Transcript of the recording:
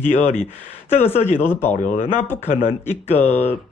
220，这个设计也都是保留的。那不可能一个。